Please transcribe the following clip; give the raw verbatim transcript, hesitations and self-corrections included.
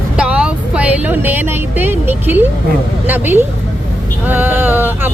Top ఫైవ్లో నేనైతే నిఖిల్, నబిల్, ఆ,.